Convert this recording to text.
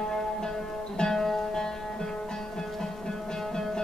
(no speech)